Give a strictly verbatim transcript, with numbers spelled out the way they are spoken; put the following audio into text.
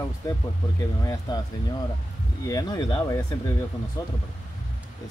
Usted, pues, porque mi mamá ya estaba señora y ella nos ayudaba, ella siempre vivió con nosotros, pero.